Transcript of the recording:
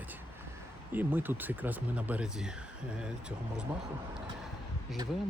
І ми тут якраз ми на березі цього Морсбаху живемо.